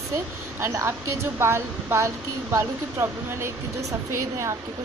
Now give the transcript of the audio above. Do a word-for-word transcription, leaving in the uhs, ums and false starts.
से। एंड आपके जो बाल बाल की बालों की प्रॉब्लम है, लाइक जो सफ़ेद है आपके कुछ।